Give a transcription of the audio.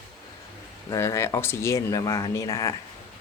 เราจะใช้ออกซิเจนประมาณนี้นะฮะ